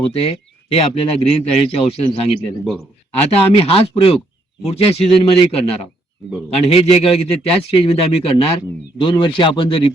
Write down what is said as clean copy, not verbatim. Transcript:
होते, हे आपल्याला ग्रीन प्लॅनेटच्या औषधाने सांगितलेलं आहे. आता आम्ही हाच प्रयोग पुढच्या सीझनमध्ये करणार आहोत. कारण हे जे काय घेतले त्याच स्टेजमध्ये आम्ही करणार. 2 वर्ष आपण जर.